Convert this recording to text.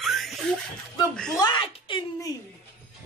The black in me.